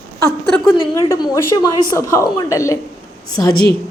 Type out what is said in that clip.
അത്രക്കും നിങ്ങളുടെ മോശമായ സ്വഭാവം കൊണ്ടല്ലേ? സാജി.